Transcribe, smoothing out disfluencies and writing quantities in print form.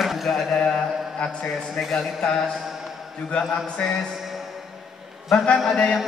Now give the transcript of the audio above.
Juga ada akses legalitas, juga akses, bahkan ada yang